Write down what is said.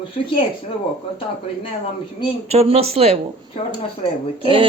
Сухих сливок, отак візьме нам жмінь. Чорносливу. Чорносливу.